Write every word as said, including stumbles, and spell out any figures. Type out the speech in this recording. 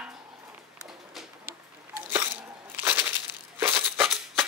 (no speech)